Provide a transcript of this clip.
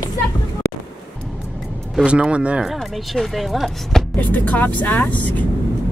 There was no one there. Yeah, make sure they left. If the cops ask,